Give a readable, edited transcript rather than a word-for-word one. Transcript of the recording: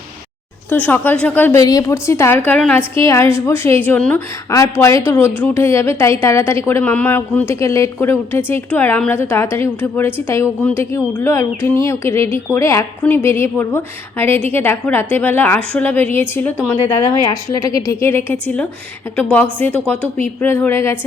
তো সকাল সকাল বেরিয়ে পড়ছি, তার কারণ আজকেই আসবো সেই জন্য। আর পরে তো রৌদ্র উঠে যাবে, তাই তাড়াতাড়ি করে মাম্মা ঘুম থেকে লেট করে উঠেছে একটু, আর আমরা তো তাড়াতাড়ি উঠে পড়েছি, তাই ও ঘুম থেকে উঠলো আর উঠে নিয়ে ওকে রেডি করে এক্ষুনি বেরিয়ে পড়বো। আর এদিকে দেখো রাতেরবেলা আরশোলা বেরিয়েছিল, তোমাদের দাদাভাই আরশোলাটাকে ঢেকে রেখেছিল একটা বক্স দিয়ে, তো কত পিঁপড়ে ধরে গেছে।